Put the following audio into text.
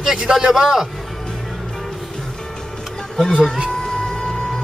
기다려봐. 공석이.